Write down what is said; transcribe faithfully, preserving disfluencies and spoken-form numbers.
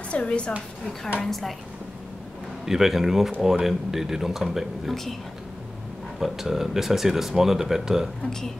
What's the risk of recurrence like? If I can remove all, then they, they don't come back. Is it? Okay. But uh, that's why I say the smaller the better. Okay.